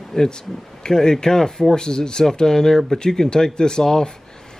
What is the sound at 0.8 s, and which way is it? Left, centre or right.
A man's voice, left.